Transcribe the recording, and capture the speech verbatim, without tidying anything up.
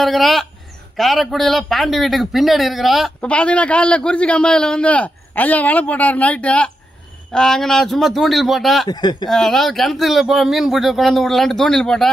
இருக்கிறோம். காரைக்குடியில் பாண்டி வீட்டுக்கு பின்னாடி இருக்கிறோம். இப்போ பார்த்தீங்கன்னா காலைல குறிச்சி கம்மாயில் வந்து ஐயா வலை போட்டார் நைட்டு. அங்கே நான் சும்மா தூண்டில் போட்டேன். அதாவது கிணத்துல போ மீன் பிடிச்சி கொண்டு வந்து விடலான்ட்டு தூண்டில் போட்டேன்.